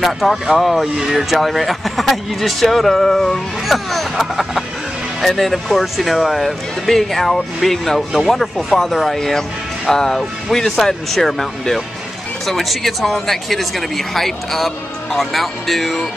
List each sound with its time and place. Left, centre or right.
0.0 s speech: centre